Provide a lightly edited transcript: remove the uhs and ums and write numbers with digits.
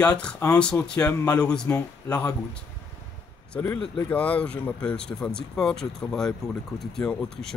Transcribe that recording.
4 à 1 centième, malheureusement, la ragoute. Salut les gars, je m'appelle Stefan Sigwart, je travaille pour le quotidien autrichien.